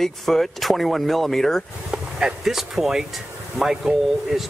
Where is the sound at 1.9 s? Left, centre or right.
Centre.